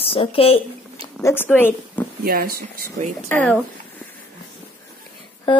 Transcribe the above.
Okay, looks great. Yes, looks great. Oh.